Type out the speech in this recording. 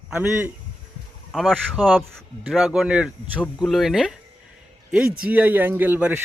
আমি আমার সব ড্রাগনের ঝোপগুলো এনে এই জিআই অ্যাঙ্গেল বারের।